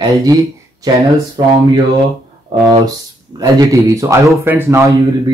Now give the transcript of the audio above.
LG channels from your LG TV. So I hope friends now you will be